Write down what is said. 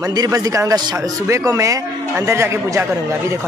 मंदिर बस दिखाऊंगा, सुबह को मैं अंदर जाके पूजा करूंगा। अभी देखो।